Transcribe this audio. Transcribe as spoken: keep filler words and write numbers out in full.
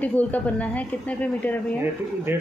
Four का पन्ना है, कितने रुपये मीटर है भैया? ये डेढ़।